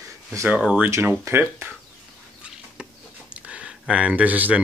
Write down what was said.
This is the original Pip. And this is the